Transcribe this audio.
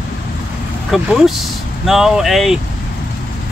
Caboose? No, a.